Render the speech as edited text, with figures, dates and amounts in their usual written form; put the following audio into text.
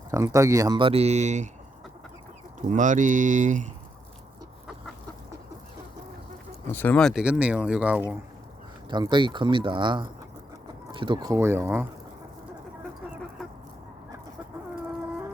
장따기 한 마리, 두 마리, 설마리 되겠네요. 이거 하고 장따기 큽니다. 키도 크고요.